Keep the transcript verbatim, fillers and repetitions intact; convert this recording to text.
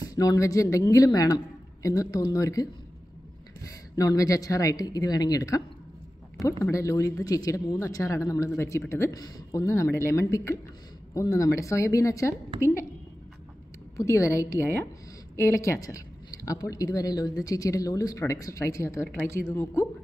Non veg എന്തെങ്കിലും വേണം എന്ന് തോന്നുന്നവർക്ക് നോൺ വെജ് അച്ചാറായിട്ട് ഇത് വേണമെങ്കിൽ എടുക്കാം. അപ്പോൾ നമ്മുടെ ലോലിത ചേച്ചിയുടെ മൂന്ന് അച്ചാറാണ് നമ്മളിന്ന് പരിചയപ്പെട്ടത്. ഒന്ന് നമ്മുടെ ലെമൺ പിക്കിൾ, ഒന്ന് നമ്മുടെ സോയാബീൻ അച്ചാർ, പിന്നെ പുതിയ വെറൈറ്റിയായ ഏലക്ക അച്ചാർ. അപ്പോൾ ഇതുവരെ ലോലിത ചേച്ചിയുടെ ലോലൂസ് പ്രോഡക്ട്സ് ട്രൈ ചെയ്യാത്തവർ ട്രൈ ചെയ്ത് നോക്കൂ.